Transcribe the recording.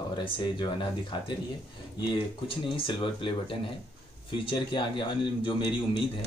और ऐसे जो है ना दिखाते रहिए। ये कुछ नहीं, silver play button है। फ्यूचर के आगे आने जो मेरी उम्मीद है।